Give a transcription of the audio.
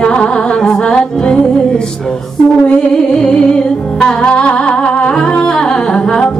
Not live without.